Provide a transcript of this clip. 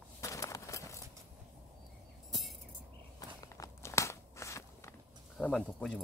하나만 더 꽂으면.